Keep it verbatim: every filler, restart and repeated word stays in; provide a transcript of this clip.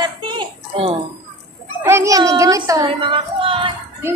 Oh. Ayan, yan, ganito. May mga kuwan. Yung